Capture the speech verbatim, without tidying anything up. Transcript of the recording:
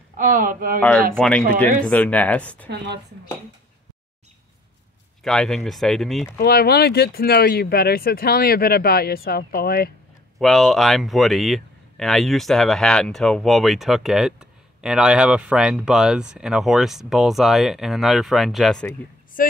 Oh, oh yes, of are wanting to get into course. their nest. And let's meet. Got anything to say to me? Well, I want to get to know you better, so tell me a bit about yourself, boy. Well, I'm Woody, and I used to have a hat until Wubby took it. And I have a friend, Buzz, and a horse, Bullseye, and another friend, Jesse. So